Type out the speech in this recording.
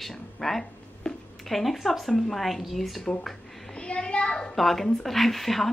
Right? Okay, next up, some of my used book bargains that I've found.